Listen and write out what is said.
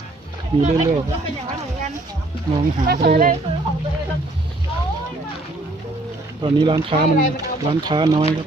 มีเรื่อยๆครับ มองหาไปเรื่อยๆ ตอนนี้ร้านค้ามันร้านค้าน้อยครับ